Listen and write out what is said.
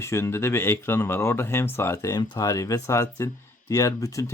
Yönünde de bir ekranı var. Orada hem saati hem tarihi ve saatin diğer bütün